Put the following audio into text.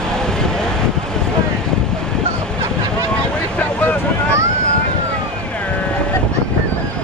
I wish that was.